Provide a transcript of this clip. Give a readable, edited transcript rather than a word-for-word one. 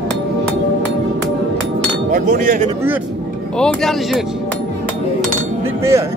Maar ik woon hier in de buurt. Oh, dat is het. Niet meer.